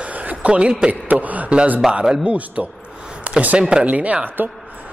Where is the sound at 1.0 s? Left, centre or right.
Right.